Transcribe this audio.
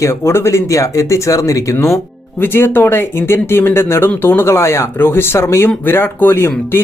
ഒടുവിൽ ഇന്ത്യ എത്തിച്ചേർന്നിരിക്കുന്നു. വിജയത്തോടെ ഇന്ത്യൻ ടീമിന്റെ നെടും തൂണുകളായ രോഹിത് ശർമ്മയും വിരാട് കോഹ്ലിയും ടി.